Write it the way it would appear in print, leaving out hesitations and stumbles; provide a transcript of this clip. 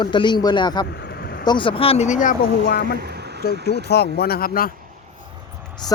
นตะลิงเบิดแล้วครับ ตรงสะพานนี่วิทยาบ่ฮู้ว่ามันจะจุท้องบ่นะครับเนาะ